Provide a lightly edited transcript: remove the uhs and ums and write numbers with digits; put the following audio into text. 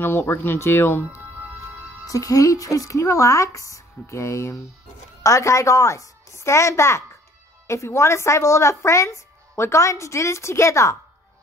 Know what we're gonna do. It's okay, Trace, can you relax? Game. Okay, guys, stand back. If you want to save all of our friends, we're going to do this together.